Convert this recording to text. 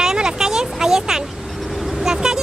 Vemos las calles, ahí están. Las calles.